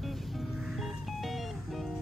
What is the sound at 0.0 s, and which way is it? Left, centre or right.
Music, centre.